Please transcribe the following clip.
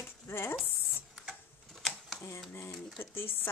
This, and then you put these